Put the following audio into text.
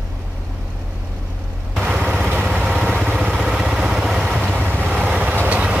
(no speech)